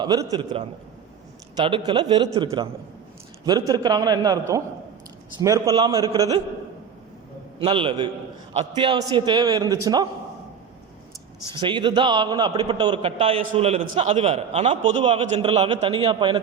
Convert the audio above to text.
வெறுத்து இருக்கிறாங்க. தடுக்கலை, வெறுத்து இருக்கிறாங்க. வெறுத்து இருக்கிறாங்கன்னா என்ன அர்த்தம்? மேற்கொள்ளாம இருக்கிறது நல்லது. அத்தியாவசிய தேவை இருந்துச்சுன்னா செய்துதான் ஆகணும், அப்படிப்பட்ட ஒரு கட்டாய சூழல் இருந்துச்சுன்னா அது வேற. ஆனா பொதுவாக ஜென்ரலாக தனியா பயண